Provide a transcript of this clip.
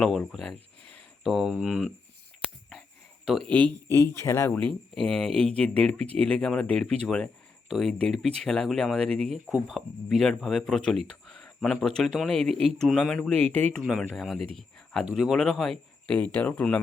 বল করে আর কি। তো তো এই এই খেলাগুলি, এই যে দেড় পিচ, এগুলোকে আমরা দেড় পিচ বলে। তো এই দেড় পিচ খেলাগুলি আমাদের এদিকে খুব বিরাটভাবে প্রচলিত। মানে প্রচলিত মানে এই এই টুর্নামেন্টগুলি এইটারই টুর্নামেন্ট হয় আমাদের এদিকে। হাতুড়ে বলেরও হয়, তো এইটারও টুর্নামেন্ট।